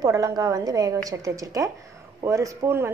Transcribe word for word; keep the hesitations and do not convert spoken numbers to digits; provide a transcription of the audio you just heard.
புடலங்காய் வந்து வேக வச்சு எடுத்து வச்சுருக்கேன். ஒரு ஸ்பூன் வந்து.